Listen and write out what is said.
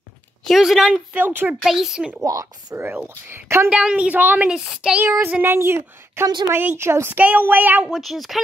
Here's an unfiltered basement walkthrough. Come down these ominous stairs and then you come to my HO scale layout, which is kind